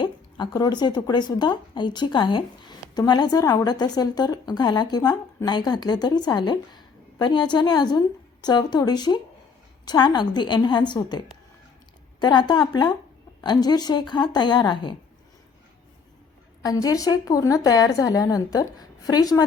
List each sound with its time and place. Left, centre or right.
0.0 s speech: centre
12.2 s speech: centre
16.6 s speech: centre